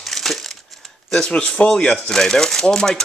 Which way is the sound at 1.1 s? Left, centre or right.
Centre.